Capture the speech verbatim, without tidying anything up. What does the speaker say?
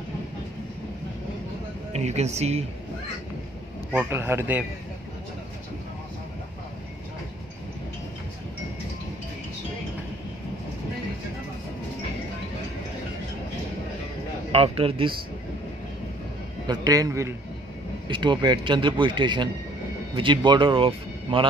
And you can see Hotel Hardev. After this, the train will stop at Chandrapur station, which is border of Maharashtra.